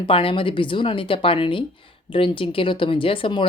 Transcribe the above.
पाण्यामध्ये भिजवून आणि त्या पाण्याने ड्रेंचिंग केलं होतं, म्हणजे असं मुळा.